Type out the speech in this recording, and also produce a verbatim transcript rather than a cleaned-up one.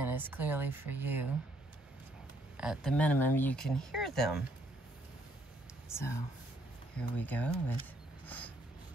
And it's clearly for you. At the minimum, you can hear them. So here we go with.